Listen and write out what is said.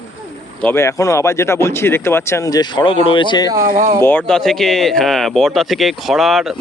তবে এখনও আবার যেটা বলছি, দেখতে পাচ্ছেন যে সড়ক রয়েছে বর্দা থেকে, হ্যাঁ বর্দা থেকে খড়ার।